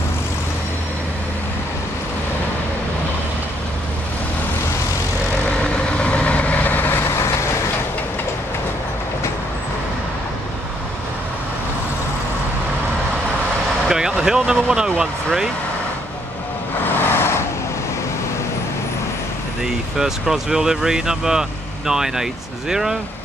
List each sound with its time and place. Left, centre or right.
5.6 s vehicle: centre
13.8 s vehicle: centre
15.0 s speech: centre
17.1 s vehicle: left
19.6 s speech: centre